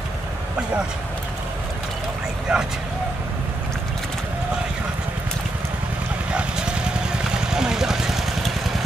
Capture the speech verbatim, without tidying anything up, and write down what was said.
Oh my God. Oh my God. Oh my God. Oh my God.